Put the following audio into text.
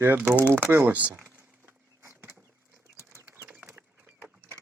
Ще долупилося.